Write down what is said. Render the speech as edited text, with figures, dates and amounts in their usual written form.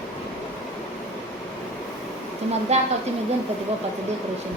तुम्हाला दाखवते मी गणपती बाप्पाचं डेकोरेशन.